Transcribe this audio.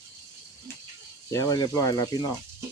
แกะไว้เรียบร้อยแล้วพี่น้อง